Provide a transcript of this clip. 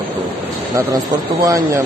На транспортування.